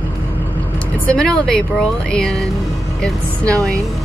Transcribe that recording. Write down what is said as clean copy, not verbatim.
It's the middle of April and it's snowing.